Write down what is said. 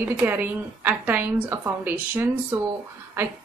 Be carrying at times a foundation, so I